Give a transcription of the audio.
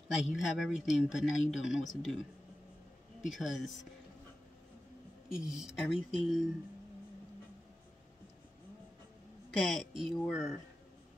Like, you have everything, but now you don't know what to do because everything that you're